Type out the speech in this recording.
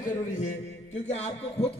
जरूरी है, क्योंकि आपको खुद।